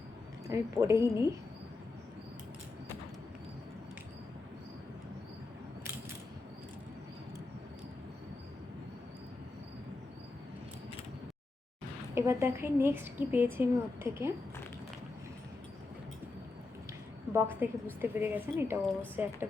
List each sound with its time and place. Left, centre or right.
0.4 s a woman's voice: centre
12.1 s a woman's voice: centre
17.3 s a woman's voice: centre